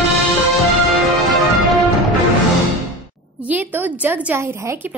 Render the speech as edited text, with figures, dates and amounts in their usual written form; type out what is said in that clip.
ये तो जग जाहिर है कि।